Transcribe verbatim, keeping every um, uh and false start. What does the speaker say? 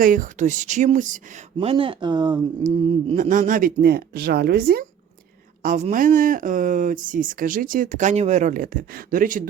Хтось чимось. У мене е, навіть не жалюзі, а в мене е, ці, скажіть, тканеві ролети. До речі,